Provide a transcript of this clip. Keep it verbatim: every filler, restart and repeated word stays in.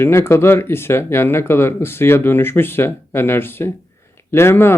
Ne kadar ise, yani ne kadar ısıya dönüşmüşse enerjisi, L M.